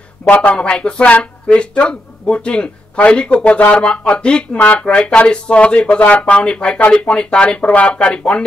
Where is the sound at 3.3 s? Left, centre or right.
Left.